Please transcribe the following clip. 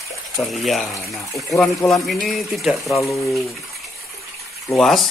ceria. Nah, ukuran kolam ini tidak terlalu luas.